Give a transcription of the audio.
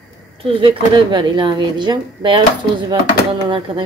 Tuz ve karabiber ilave edeceğim. Beyaz toz biber kullanan arkadaşlar.